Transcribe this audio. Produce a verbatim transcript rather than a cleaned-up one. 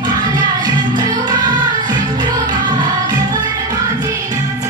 आला शंकरुबा शंकरुबा गवर माझी.